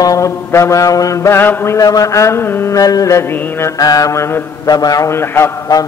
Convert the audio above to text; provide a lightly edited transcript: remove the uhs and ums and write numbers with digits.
اتبعوا الباطل وأن الذين آمنوا اتبعوا الحق.